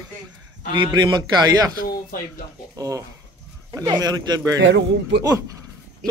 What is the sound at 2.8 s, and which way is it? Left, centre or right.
Speech, right.